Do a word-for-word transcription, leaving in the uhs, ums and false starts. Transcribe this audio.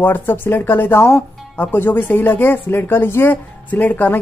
WhatsApp select कर लेता हूँ। आपको जो भी सही लगे सिलेक्ट कर लीजिए। सिलेक्ट करने।